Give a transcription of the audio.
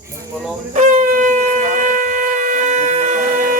Mangalam.